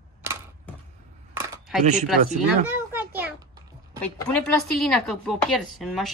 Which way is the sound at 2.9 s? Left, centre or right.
Centre.